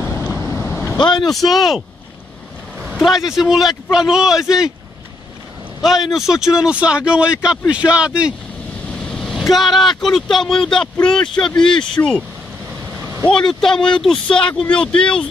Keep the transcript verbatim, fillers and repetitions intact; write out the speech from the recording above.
Aí, Nilson! Traz esse moleque pra nós, hein? Aí, Nilson, tirando o sargão aí, caprichado, hein? Caraca, olha o tamanho da prancha, bicho! Olha o tamanho do sargo, meu Deus!